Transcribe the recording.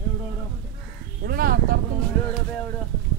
उड़ो ना।